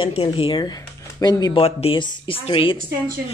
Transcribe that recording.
Until here, when we bought this straight. Extension.